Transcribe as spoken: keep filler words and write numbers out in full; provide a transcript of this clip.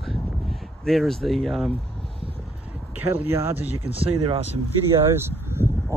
There is the um, cattle yards. As you can see, there are some videos.